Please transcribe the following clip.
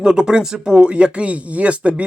До принципу, який є стабільним.